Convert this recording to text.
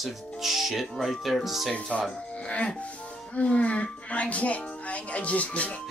Shit right there at the same time. I can't. I just can't.